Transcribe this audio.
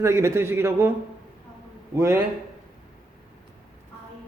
이게 몇 형식이라고? 왜? I.